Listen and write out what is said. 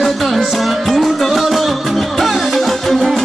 Dansa cu noroc.